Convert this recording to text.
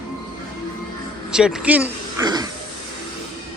चटकीन.